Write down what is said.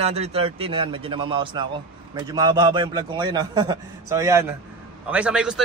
113. Ayan, medyo namamaos na ako. Medyo mahaba-haba yung vlog ko ngayon ha. So ayan. Okay, sa may gusto